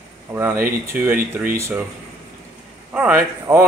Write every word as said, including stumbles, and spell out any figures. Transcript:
Around eighty-two, eighty-three, so. All right, all.